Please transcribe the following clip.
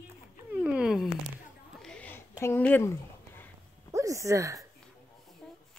Thanh niên. Úi giời.